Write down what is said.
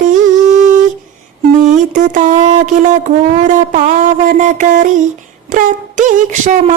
నీతు తాకిల ఘోర పావనకరి ప్రత్యక్ష.